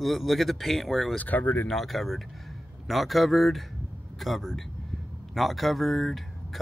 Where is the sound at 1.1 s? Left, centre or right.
Left.